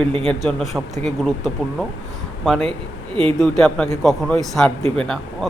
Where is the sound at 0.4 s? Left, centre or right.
Centre.